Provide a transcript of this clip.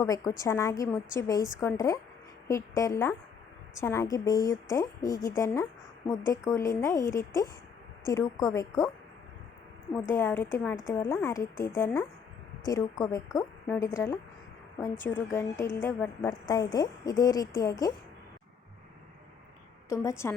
ಚೆನ್ನಾಗಿ ಮುಚ್ಚಿ ಬೇಯಿಸ್ಕೊಂಡ್ರೆ ಹಿಟ್ಟೆಲ್ಲ ಚೆನ್ನಾಗಿ ಬೇಯುತ್ತೆ. ಈಗ ಇದನ್ನು ಮುದ್ದೆ ಕೋಲಿಂದ ಈ ರೀತಿ ತಿರುವ್ಕೋಬೇಕು. ಮುದ್ದೆ ಯಾವ ರೀತಿ ಮಾಡ್ತೀವಲ್ಲ ಆ ರೀತಿ ಇದನ್ನು ತಿರುವ್ಕೋಬೇಕು. ನೋಡಿದ್ರಲ್ಲ, ಒಂಚೂರು ಗಂಟಿಲ್ಲದೆ ಬರ್ತಾ ಇದೆ. ಇದೇ ರೀತಿಯಾಗಿ ತುಂಬ ಚೆನ್ನಾಗಿ.